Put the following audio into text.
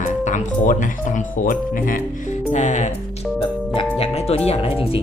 ตามโค้ดนะ ตามโค้ดนะฮะ ถ้า แบบอยากได้ตัวที่อยากได้จริงๆ